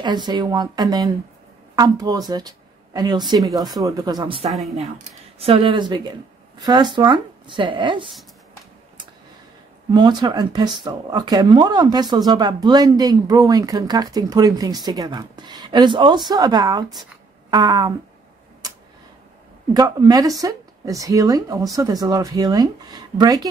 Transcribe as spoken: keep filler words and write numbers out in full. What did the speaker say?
Answer you want, and then unpause it, and you'll see me go through it because I'm starting now. So let us begin. First one says mortar and pestle. Okay, mortar and pestle is all about blending, brewing, concocting, putting things together. It is also about um, got medicine is healing. Also, there's a lot of healing. Breaking.